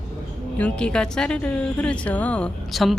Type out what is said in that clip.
윤기가 짜르르 흐르죠.